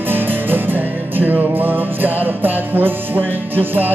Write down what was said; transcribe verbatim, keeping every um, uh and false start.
The pendulum's got a backward swing, just like.